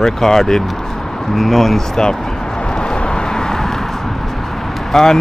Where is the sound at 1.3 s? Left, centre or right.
Centre.